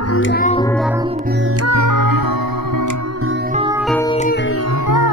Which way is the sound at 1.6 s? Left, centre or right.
Right.